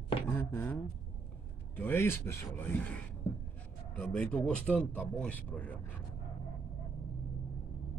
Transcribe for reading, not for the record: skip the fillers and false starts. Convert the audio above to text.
Uhum. Então é isso, pessoal, aí que também tô gostando, tá bom esse projeto.